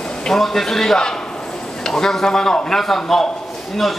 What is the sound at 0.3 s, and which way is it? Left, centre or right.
A man's voice, centre.